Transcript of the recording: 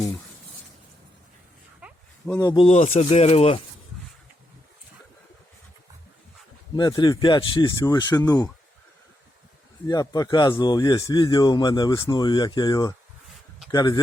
Воно було, це дерево, метрів 5-6 у вишину. Я показував, є відео у мене весною, як я його.